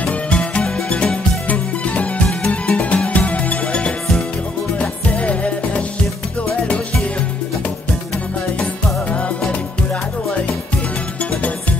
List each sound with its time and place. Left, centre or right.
0.0 s music: centre
8.5 s music: centre